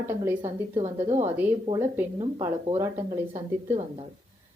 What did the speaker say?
சந்தித்து வந்ததோ அதே போல பெண்ணும் பல போராட்டங்களை சந்தித்து வந்தாள்.